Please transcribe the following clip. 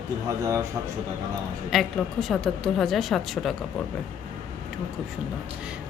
৭৭,৭০০ টাকা দাম আছে। 1,77,700 টাকা পড়বে। এটাও খুব সুন্দর।